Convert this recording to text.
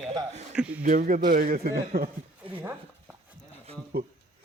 Game কে তো হয়ে গেছে।